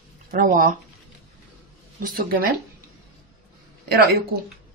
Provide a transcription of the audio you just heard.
روعه. بصوا الجمال، إيه رأيكم؟